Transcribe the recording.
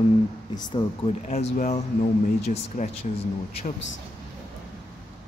Is still good as well, no major scratches, no chips.